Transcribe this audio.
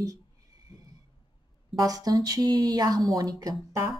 bastante harmônica, tá?